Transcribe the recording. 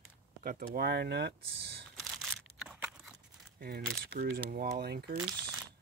Got the wire nuts and the screws and wall anchors.